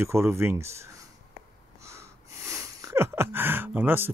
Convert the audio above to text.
You call it wings. I'm not.